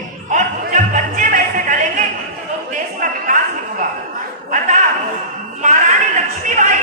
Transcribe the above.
और जब बच्चे वैसे ढलेंगे तो देश का विकास ही होगा। अतः महारानी लक्ष्मीबाई।